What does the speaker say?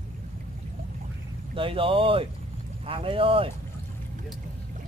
Đây rồi, hàng đây rồi.